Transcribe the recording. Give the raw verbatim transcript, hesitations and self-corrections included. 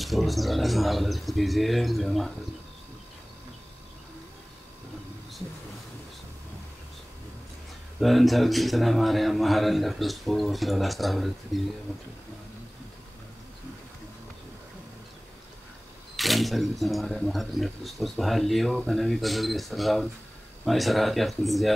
ክርስቶስ አስራ ሁለት ጊዜ። በእንተ እግዝእትነ ማርያም መሐረነ ክርስቶስ ለአስራ ሁለት ጊዜ። በእንተ እግዝእትነ ማርያም መሐረነ ክርስቶስ። በሐልዮ በነቢብ በገቢር የሠራውን ማእሰረ ኃጢአት ሁሉ እግዚአብሔር።